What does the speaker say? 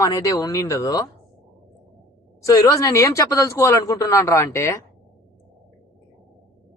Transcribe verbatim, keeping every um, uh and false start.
అనేది ఉండిండదు. సో ఈరోజు నేను ఏం చెప్పదలుచుకోవాలనుకుంటున్నాను రా అంటే.